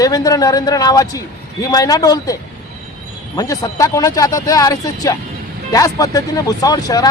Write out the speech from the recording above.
देवेंद्र नरेंद्र नावाची ही मैना डोलते. म्हणजे सत्ता कोणाच्या हातात आहे? RSSच्या. त्याच पद्धतीने भुसावळ शहरात.